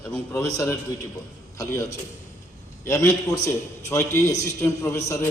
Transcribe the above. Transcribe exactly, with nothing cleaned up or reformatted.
এবং প্রফেসরের দুইটি পদ খালি আছে। এমএড কোর্সে ছয়টি অ্যাসিস্ট্যান্ট প্রফেসরের।